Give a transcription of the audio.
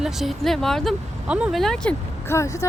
Şehitliğe vardım ama ve lakin karşı